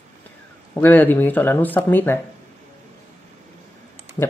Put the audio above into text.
Ok, bây giờ thì mình sẽ chọn là nút submit này. Nhập.